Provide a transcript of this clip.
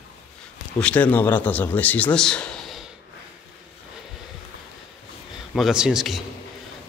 Уште една врата за влез-излез. Магацински.